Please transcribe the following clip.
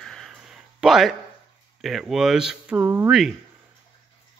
But it was free.